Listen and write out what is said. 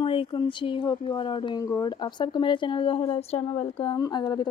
वालेकुम जी, hope you all are doing good। आप सबको मेरे चैनल ज़हरा लाइफस्टाइल में welcome. अगर अभी तक।